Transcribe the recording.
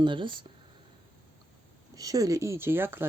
Anlarız. Şöyle iyice yaklaş.